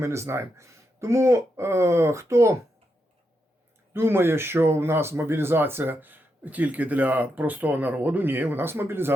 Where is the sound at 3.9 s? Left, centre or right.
Right.